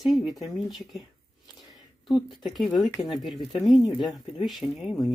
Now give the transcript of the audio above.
Ці вітамінчики. Тут такий великий набір вітамінів для підвищення імунітету.